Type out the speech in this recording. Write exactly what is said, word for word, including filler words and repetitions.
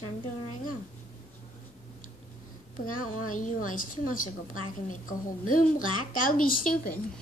I'm doing right now. But I don't want to utilize too much of the black and make the whole moon black. That would be stupid.